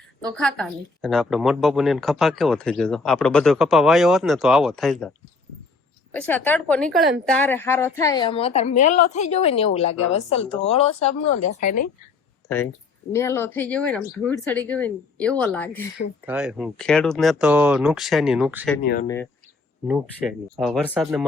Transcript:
તો ખાતા નહીં. અને આપણે મોટ બાપુને એને ખપા કેવો થઈ ગયો? આપણે બધો કપા વાયો હોત ને તો આવો થઈ જાત. પછી આ તડકો નીકળે ને તારે હારો થાય. આમ અત્યારે મેલો થઈ ગયો હોય ને એવું લાગે. હવે અસલ ધોળો સબ નો દેખાય નહીં. થાય. મેલો થઈ ગયો હોય ને, આમ ધૂળ ચડી ગયો હોય ને એવો લાગે. થાય. હું ખેડૂતને તો નુકસાની, નુકસાની અને નુકસાની. આ વરસાદને.